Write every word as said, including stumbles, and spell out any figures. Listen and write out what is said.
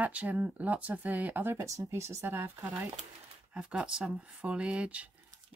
In lots of the other bits and pieces that I've cut out. I've got some foliage.